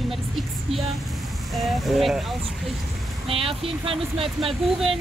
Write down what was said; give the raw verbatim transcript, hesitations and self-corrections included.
Wie man das X hier äh, korrekt Ja. ausspricht. Naja, auf jeden Fall müssen wir jetzt mal googeln.